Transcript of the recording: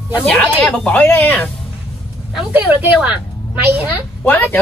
Dạ nghe bực bội đó nha. Nó kêu là kêu à. Mày hả? Quá.